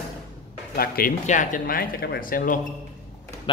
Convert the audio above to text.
là kiểm tra trên máy cho các bạn xem luôn.